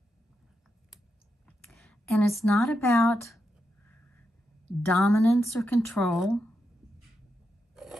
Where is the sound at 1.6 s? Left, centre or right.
Centre.